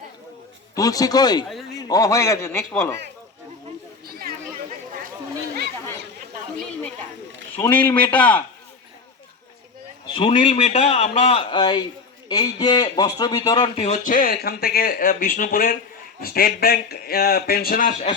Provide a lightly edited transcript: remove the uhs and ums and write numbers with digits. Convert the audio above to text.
তুলসী কই? ও হয়ে গেছে, নেক্সট বলো। সুনীল মেটা, সুনীল মেটা। আমরা এই যে বস্ত্র বিতরণটি হচ্ছে এখান থেকে বিষ্ণুপুরের state bank pensioners.